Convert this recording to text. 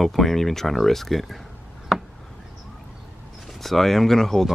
No point in even trying to risk it. So I am going to hold